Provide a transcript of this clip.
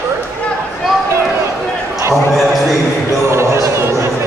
On mat 3 for Belleville High School.